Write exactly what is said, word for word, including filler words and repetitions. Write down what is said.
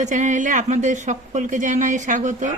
চ্যানেলে আপনাদের সকলকে জানাই স্বাগত।